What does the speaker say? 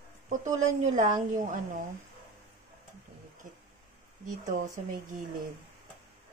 Putulan nyo lang yung ano, dito sa may gilid.